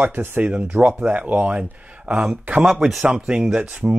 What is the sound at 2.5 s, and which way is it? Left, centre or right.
Speech, right.